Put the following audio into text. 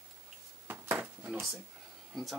We'll see.